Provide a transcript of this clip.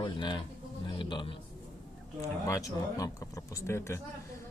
Невідомі. Як бачимо, кнопка "Пропустити".